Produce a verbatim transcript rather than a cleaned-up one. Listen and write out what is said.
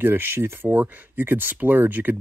Get a sheath for. You could splurge. You could